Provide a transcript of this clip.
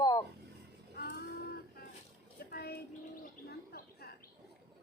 กอก อ๋อค่ะ จะไปดูน้ำตกค่ะ